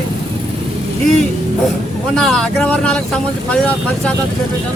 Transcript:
ఈ మొన్న అగ్రవర్ణాలకు సంబంధించి 10% రిజర్వేషన్.